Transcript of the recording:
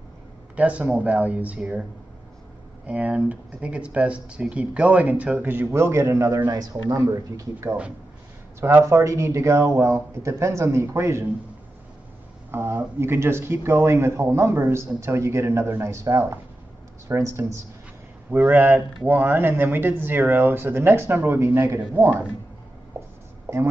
decimal values here. And I think it's best to keep going until, because you will get another nice whole number if you keep going. So how far do you need to go? Well, it depends on the equation. You can just keep going with whole numbers until you get another nice value. So for instance, we were at 1 and then we did 0, so the next number would be negative 1. And